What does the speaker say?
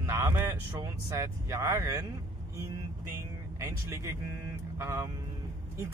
Name schon seit Jahren in den einschlägigen